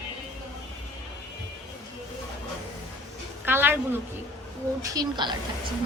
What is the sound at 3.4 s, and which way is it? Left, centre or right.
A woman's voice, centre.